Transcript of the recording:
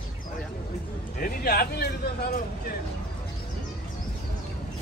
हेर्ने हातले।